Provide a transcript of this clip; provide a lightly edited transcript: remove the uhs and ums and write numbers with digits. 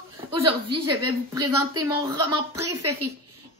Aujourd'hui, je vais vous présenter mon roman préféré.